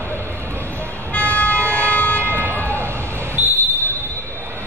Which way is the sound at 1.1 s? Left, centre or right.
Left.